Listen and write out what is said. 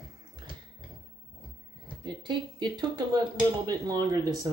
It took a little bit longer this